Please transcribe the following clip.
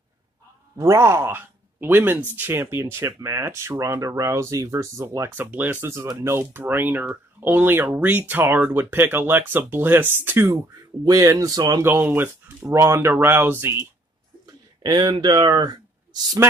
Raw Women's Championship match, Ronda Rousey versus Alexa Bliss. This is a no-brainer. Only a retard would pick Alexa Bliss to win, so I'm going with Ronda Rousey. And our